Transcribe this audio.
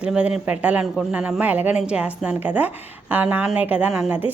మీద నేను పెట్టాలనుకుంటున్నానమ్మా, ఎలాగ నేను చేస్తున్నాను కదా, నాన్నే కదా అని అన్నది.